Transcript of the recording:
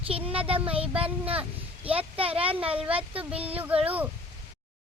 ಚಿನ್ನದ ಮೈಬಣ್ಣ, ಎತ್ತರ 40 ಬಿಲ್ಲುಗಳು.